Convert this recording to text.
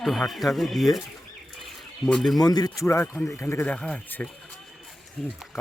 একটু হাঁটতে হবে, দিয়ে মন্দিরের চূড়া এখান থেকে দেখা যাচ্ছে।